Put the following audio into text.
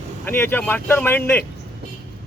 आणि याच्या मास्टर माइंडने.